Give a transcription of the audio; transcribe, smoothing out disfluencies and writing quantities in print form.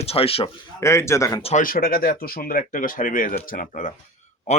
600। এই যে দেখেন, 600 টাকাতে এত সুন্দর একটা করে শাড়ি পেয়ে যাচ্ছেন আপনারা।